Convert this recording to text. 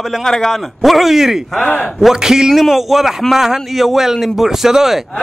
Lan aragaana. Wuxuu yidhi wakiilnimo wabax maahan iyo weel nin buuxsado eh.